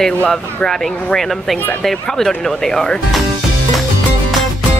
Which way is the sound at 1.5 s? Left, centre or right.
Left.